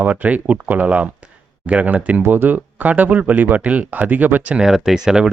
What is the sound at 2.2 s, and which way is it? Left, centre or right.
Speech, right.